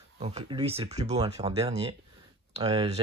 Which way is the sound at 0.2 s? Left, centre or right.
Right.